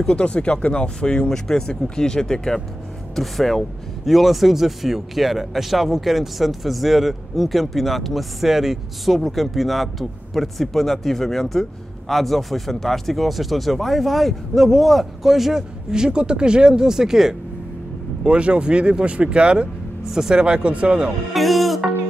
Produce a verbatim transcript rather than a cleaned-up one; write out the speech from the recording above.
O que eu trouxe aqui ao canal foi uma experiência com o Kia G T Cup, troféu, e eu lancei o desafio, que era, achavam que era interessante fazer um campeonato, uma série sobre o campeonato, participando ativamente. A adesão foi fantástica, vocês todos diziam, vai, vai, na boa, coisa, já conta com a gente, não sei o quê. Hoje é o vídeo que vou explicar se a série vai acontecer ou não.